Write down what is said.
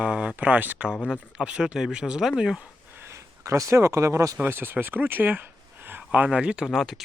Празька, вона абсолютно є вічно зеленою. Красива, коли мороз, на листя своє скручує, а на літо вона такі.